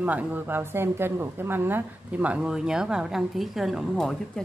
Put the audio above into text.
Mọi người vào xem kênh của Kim Anh á, thì mọi người nhớ vào đăng ký kênh ủng hộ giúp cho.